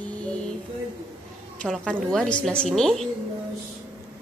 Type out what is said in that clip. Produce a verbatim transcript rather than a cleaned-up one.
Colokan dua di sebelah sini.